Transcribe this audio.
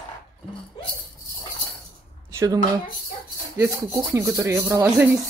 Еще думаю, детскую кухню, которую я брала, занести.